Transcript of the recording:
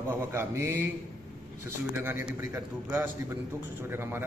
Bahwa kami sesuai dengan yang diberikan tugas, dibentuk sesuai dengan mandat.